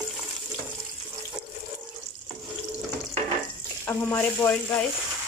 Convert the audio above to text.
अब हमारे boiled rice.